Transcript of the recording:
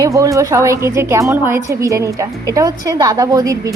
আমি বলবো সবাইকে যে কেমন হয়েছে বিরিয়ানিটা। এটা হচ্ছে দাদা বৌদির বিরিয়ানি।